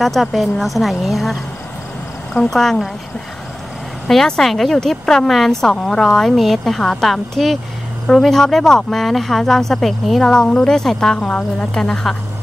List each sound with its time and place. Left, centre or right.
0.0 s a woman's voice: centre
4.1 s a woman's voice: centre
10.2 s a woman's voice: centre